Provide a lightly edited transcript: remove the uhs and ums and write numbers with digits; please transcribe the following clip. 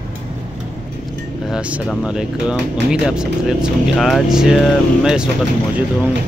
अस्सलाम वालेकुम, उम्मीद है आप सब खैरियत से होंगे। आज मैं इस वक्त मौजूद हूँ।